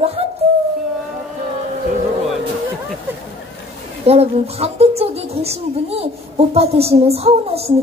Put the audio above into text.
하트. 여러분 반대쪽에 계신 분이 못 받으시면 서운하시니까.